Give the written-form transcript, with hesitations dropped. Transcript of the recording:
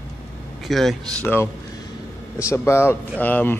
Okay, so it's about